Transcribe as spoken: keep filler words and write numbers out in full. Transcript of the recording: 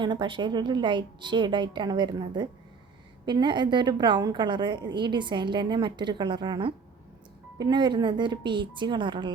പക്ഷേ ഒരു ലൈറ്റ് ഷെയ്ഡായിട്ടാണ് വരുന്നത്. പിന്നെ ഇതൊരു ബ്രൗൺ കളറ്, ഈ ഡിസൈനിൽ തന്നെ മറ്റൊരു കളറാണ്. പിന്നെ വരുന്നത് ഒരു പീച്ച് കളറുള്ള.